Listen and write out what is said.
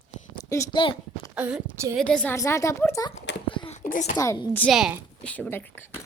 İşte C de Zarzar da burada. İşte C. İşte bırak.